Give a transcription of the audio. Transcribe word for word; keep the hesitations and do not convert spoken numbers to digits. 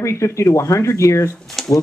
Every fifty to a hundred years, we'll